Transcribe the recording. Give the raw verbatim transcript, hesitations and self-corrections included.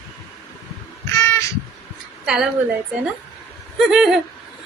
त्याला बोलायचंय ना.